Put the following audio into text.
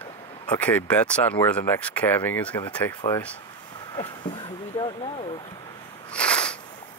Okay, bets on where the next calving is going to take place? We don't know.